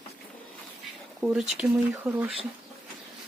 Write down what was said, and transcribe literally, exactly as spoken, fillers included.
Курочки мої хороші.